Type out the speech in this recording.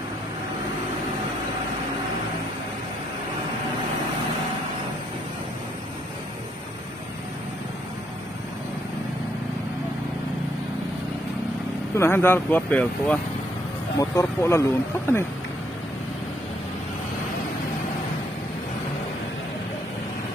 Tunah hian dar kua pel tawh a, motor pawh la lun phawt a ni.